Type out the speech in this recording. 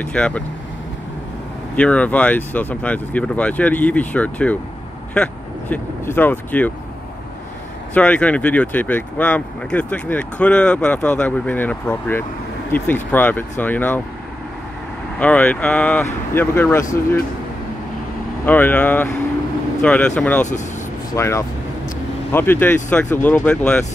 Cat, but give her advice, so sometimes just give her advice. She had an Eevie shirt too. She's always cute. Sorry I couldn't videotape it. Well, I guess technically I could have, but I felt that would have been inappropriate. Keep things private, so you know. All right, you have a good rest of your... All right, sorry, that's someone else's sign off. Hope your day sucks a little bit less.